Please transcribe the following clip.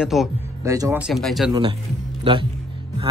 Thôi. Đây cho các bác xem tay chân luôn này. Đây.